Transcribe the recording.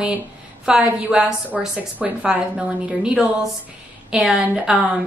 5 US or 6.5 millimeter needles. And